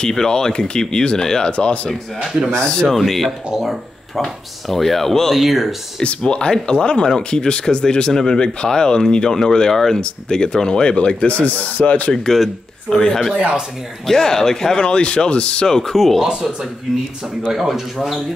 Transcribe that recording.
Keep it all and can keep using it. Yeah, it's awesome. Exactly. Dude, imagine if we So neat. kept all our props. Oh yeah. Well, the years. A lot of them I don't keep just because they just end up in a big pile and then you don't know where they are and they get thrown away. But like this is such a good. I mean, having playhouse in here. Yeah, like having all these shelves is so cool. Also, it's like if you need something, you're like, oh, just run out and get